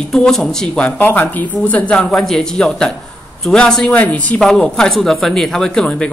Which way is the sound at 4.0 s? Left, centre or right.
Centre.